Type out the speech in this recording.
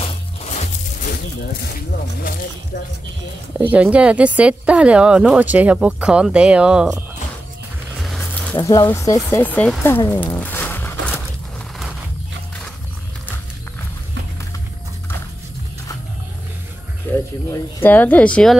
Chọn cho cái xế ta rồi nó chơi học bộ con đấy ờ. Lâu xế xế xế ta rồi. Giờ thì xíu.